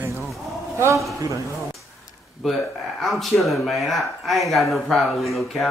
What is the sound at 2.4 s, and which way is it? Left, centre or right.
A man's voice, centre.